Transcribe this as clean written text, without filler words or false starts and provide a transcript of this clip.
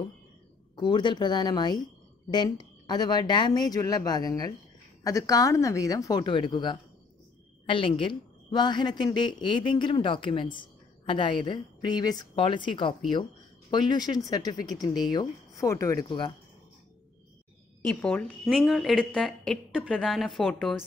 കൂടുതൽ പ്രധാനമായി ഡെൻറ്റ് അഥവാ ഡാമേജ് ഉള്ള ഭാഗങ്ങൾ അത് കാണുന്ന വിധം ഫോട്ടോ എടുക്കുക. അല്ലെങ്കിൽ വാഹനത്തിന്റെ ഏതെങ്കിലും ഡോക്യുമെൻറ്റ്സ്, അതായത് പ്രീവിയസ് പോളിസി കോപ്പിയോ പൊല്യൂഷൻ സർട്ടിഫിക്കറ്റിന്റെയോ ഫോട്ടോ എടുക്കുക. ഇപ്പോൾ നിങ്ങൾ എടുത്ത 8 പ്രധാന ഫോട്ടോസ്.